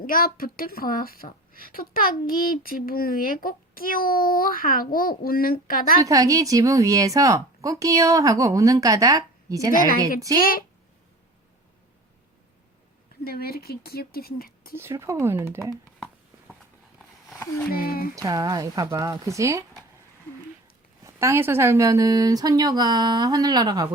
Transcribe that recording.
붙은 거였어. 수탉이 지붕 위에 꽃기요 하고 우는 까닭. 수탉이 지붕 위에서 꽃기요 하고 우는 까닭 이젠 알겠지? 근데 왜 이렇게 귀엽게 생겼지? 슬퍼 보이는데. 근데 자, 이거 봐봐. 그지? 땅에서 살면은 선녀가 하늘나라 가고.